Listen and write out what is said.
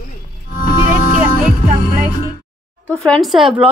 तो friends, vlog.